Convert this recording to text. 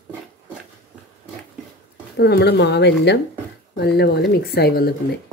അപ്പോൾ നമ്മുടെ മാവെല്ലാം നല്ലപോലെ മിക്സായി വന്നിട്ടുണ്ട്.